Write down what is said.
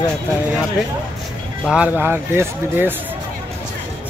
रहता है यहाँ पे, बाहर बाहर देश विदेश।